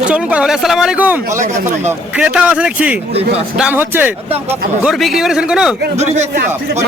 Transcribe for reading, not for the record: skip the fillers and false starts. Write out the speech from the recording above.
চলুন কথা বলে। আসসালামু আলাইকুম। ক্রেতাও আছে দেখছি, দাম হচ্ছে। গরু বিক্রি করেছেন কোনো?